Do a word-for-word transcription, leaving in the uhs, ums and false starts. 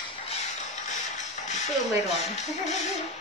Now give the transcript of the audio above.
Put a lid on.